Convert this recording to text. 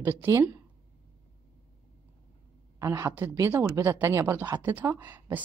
البيضتين أنا حطيت بيضة والبيضة التانية برضو حطيتها، بس.